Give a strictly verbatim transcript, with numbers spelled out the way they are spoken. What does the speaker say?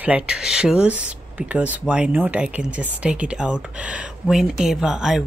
Flat shoes, because why not? I can just take it out whenever I